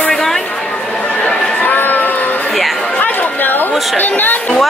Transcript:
Where are we going? Yeah. I don't know. We'll show you. What?